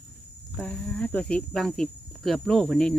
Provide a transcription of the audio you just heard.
ปลาตัวสิบางสิเกือบโลพุ่นนี่